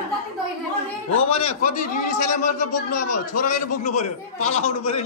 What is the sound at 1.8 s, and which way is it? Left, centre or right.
A man's voice, left.